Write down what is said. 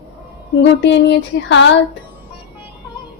গুটিয়ে নিয়েছে হাত।